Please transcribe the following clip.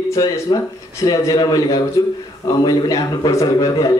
छ यसमा श्रेया जेरा मैले गाएको छु। मैले पनि आफ्नो प्रचार गरिदिइहालेँ।